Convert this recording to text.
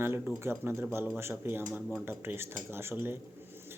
চ্যানেলে ঢুকে আপনাদের ভালোবাসা পেয়ে আমার মনটা ফ্রেশ থাকে। আসলে।